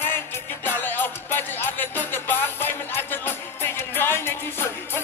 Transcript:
ห้งจนกระดาษและเอาไปจะอัดและตัวแต่บางใบมันอาจจะหลุดแต่อย่างน้อยในที่สุดมัน